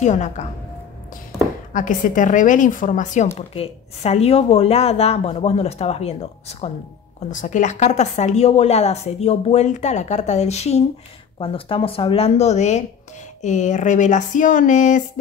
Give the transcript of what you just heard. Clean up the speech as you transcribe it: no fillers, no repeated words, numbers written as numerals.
Acá, a que se te revele información, porque salió volada, bueno, vos no lo estabas viendo, cuando saqué las cartas salió volada, se dio vuelta la carta del Djinn, cuando estamos hablando de revelaciones.